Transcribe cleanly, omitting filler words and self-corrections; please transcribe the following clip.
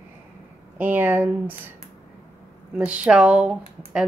And Michelle